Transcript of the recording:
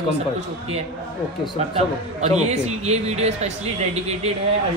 सब कुछ ओके है। ओके, सब। और ये video specially dedicated है।